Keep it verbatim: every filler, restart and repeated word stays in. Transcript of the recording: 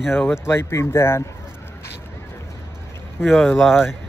Here with Lightbeam Dan. We are live.